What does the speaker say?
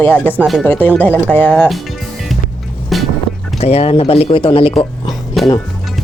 I-adjust natin to. Ito yung dahilan kaya nabalik ko ito, naliko. Yan o.